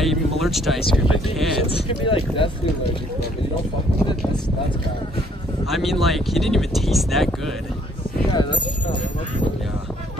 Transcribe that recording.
I'm allergic to ice cream. I can't. You could be like deathly allergic, bro, but you don't fuck with it. That's bad. I mean, like, it didn't even taste that good. Yeah, that's just not. Yeah.